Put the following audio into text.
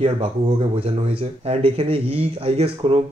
আর বাকুগোকে বোঝানো হয়েছে। অ্যান্ড এখানে হি I guess কোনো